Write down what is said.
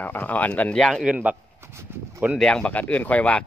เอาอันอย่างอื่นบักผลแดงบักอันอื่นค่อยว่า